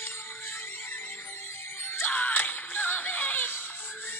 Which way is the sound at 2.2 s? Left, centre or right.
Left.